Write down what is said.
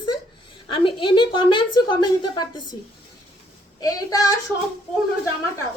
আমি এনে কমে আনছি, কমে দিতে পারতেছি। এইটা সম্পূর্ণ জামাটা।